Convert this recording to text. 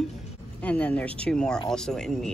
And then there's two more also in medium.